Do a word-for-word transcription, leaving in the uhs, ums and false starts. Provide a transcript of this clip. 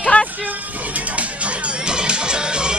Costume.